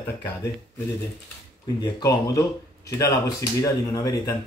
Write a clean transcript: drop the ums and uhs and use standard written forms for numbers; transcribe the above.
Attaccate, vedete? Quindi è comodo, ci dà la possibilità di non avere tanti.